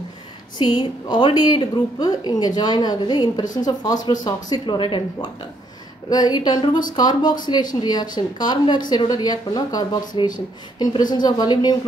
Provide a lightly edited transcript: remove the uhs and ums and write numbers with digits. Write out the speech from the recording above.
See, aldehyde group இங்கே join ஆகுது in presence of phosphorus oxychloride and water. It undergoes carboxylation reaction. Carbon dioxide react பண்ணால் carboxylation in presence of aluminium.